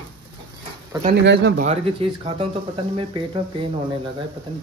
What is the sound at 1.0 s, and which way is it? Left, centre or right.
Speech, right.